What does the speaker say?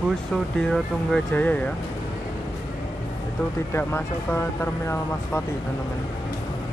Bus Sudiro Tunggajaya ya. Itu tidak masuk ke Terminal Maospati, teman-teman.